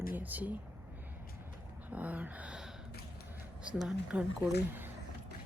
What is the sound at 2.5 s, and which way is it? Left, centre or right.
Gasp, centre.